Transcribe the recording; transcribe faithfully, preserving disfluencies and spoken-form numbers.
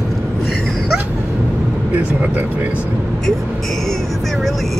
It's not that fancy. It is. It really